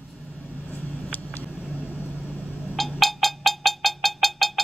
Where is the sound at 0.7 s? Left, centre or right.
Left.